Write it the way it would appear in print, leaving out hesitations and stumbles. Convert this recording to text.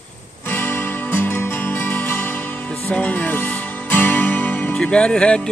This song is too bad it had to.